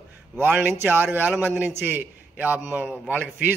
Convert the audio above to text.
వాళ్ళ నుంచి 6,000 మంది నుంచి వాళ్ళకి ఫీజు.